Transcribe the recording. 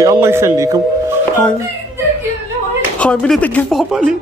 الله يخليكم. هاي من يدق الباب علي.